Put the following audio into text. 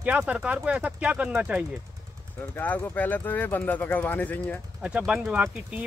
क्या सरकार को ऐसा क्या करना चाहिए? सरकार को पहले तो ये बंदर पकड़वाने चाहिए। अच्छा, वन विभाग की टीम।